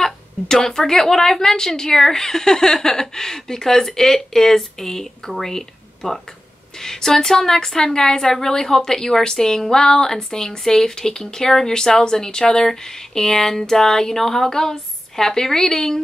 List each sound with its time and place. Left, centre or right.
0.0 s a woman's voice: centre